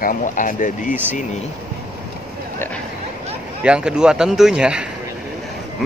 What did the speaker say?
Kamu ada di sini. Ya. Yang kedua tentunya.